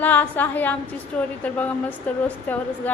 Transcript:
असं आहे आमची स्टोरी. तर बघा, मस्त रस्त्यावरच.